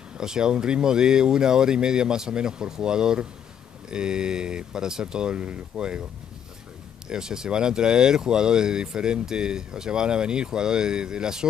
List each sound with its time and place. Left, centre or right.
0.2 s speech: centre
7.1 s speech: centre